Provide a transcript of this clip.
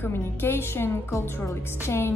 Communication, cultural exchange.